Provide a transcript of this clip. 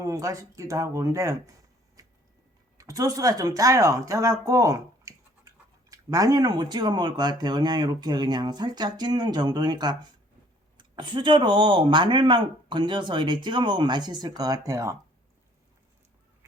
건가 싶기도 하고. 근데 소스가 좀 짜요. 짜갖고 많이는 못 찍어 먹을 것 같아요. 그냥 이렇게 그냥 살짝 찍는 정도니까 수저로 마늘만 건져서 이렇게 찍어 먹으면 맛있을 것 같아요.